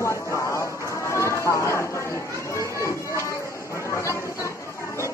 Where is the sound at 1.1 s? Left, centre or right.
Left.